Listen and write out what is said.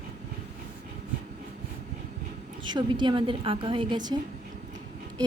ছবিটি আমাদের আঁকা হয়ে গেছে।